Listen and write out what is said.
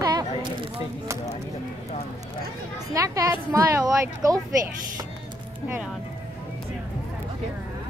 Snack that smile like goldfish. Head on.